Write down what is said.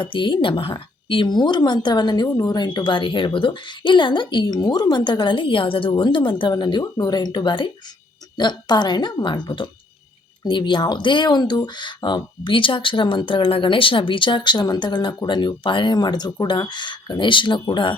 ನಮಃ. ಈ ಮೂರು ಮಂತ್ರವನ್ನು ನೀವು 108 ಬಾರಿ ಹೇಳ್ಬೋದು. ಇಲ್ಲಾಂದರೆ ಈ ಮೂರು ಮಂತ್ರಗಳಲ್ಲಿ ಯಾವುದಾದ್ರೂ ಒಂದು ಮಂತ್ರವನ್ನು ನೀವು 108 ಬಾರಿ ಪಾರಾಯಣ ಮಾಡ್ಬೋದು. ನೀವು ಯಾವುದೇ ಒಂದು ಬೀಜಾಕ್ಷರ ಮಂತ್ರಗಳನ್ನ, ಗಣೇಶನ ಬೀಜಾಕ್ಷರ ಮಂತ್ರಗಳನ್ನ ಕೂಡ ನೀವು ಪಾರಾಯಣ ಮಾಡಿದ್ರು ಕೂಡ ಗಣೇಶನ ಕೂಡ.